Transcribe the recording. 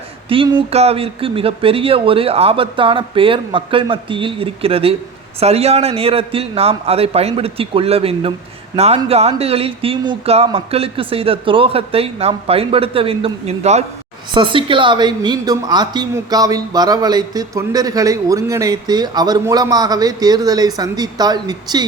திமுகவிற்கு மிகப்பெரிய ஒரு ஆபத்தான பெயர் மக்கள் மத்தியில் இருக்கிறது. சரியான நேரத்தில் நாம் அதை பயன்படுத்தி கொள்ள வேண்டும். 4 ஆண்டுகளில் திமுக மக்களுக்கு செய்த துரோகத்தை நாம் பயன்படுத்த வேண்டும் என்றால் சசிகலாவை மீண்டும் அதிமுகவில் வரவழைத்து தொண்டர்களை ஒருங்கிணைத்து அவர் மூலமாகவே தேர்தலை சந்தித்தால் நிச்சயம்.